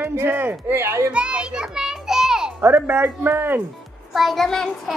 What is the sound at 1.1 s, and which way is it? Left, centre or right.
Music, centre.